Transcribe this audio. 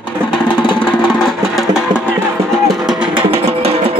(no speech)